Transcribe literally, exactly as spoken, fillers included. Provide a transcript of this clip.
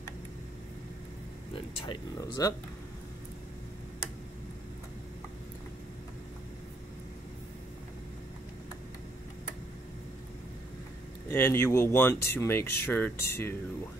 And then tighten those up. And you will want to make sure to